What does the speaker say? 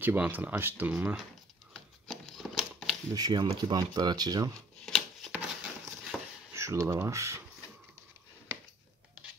İki bantını açtım mı? Bir de şu yandaki bantları açacağım. Şurada da var.